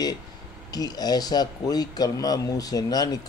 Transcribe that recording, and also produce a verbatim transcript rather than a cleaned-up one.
कि ऐसा कोई कलमा मुंह से ना निकले।